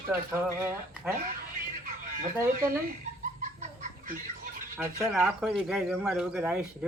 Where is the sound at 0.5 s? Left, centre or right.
Centre.